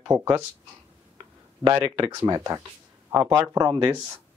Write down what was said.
Focus directrix method. Apart from this,